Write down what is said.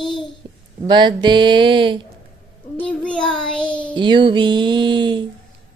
Birthday UV.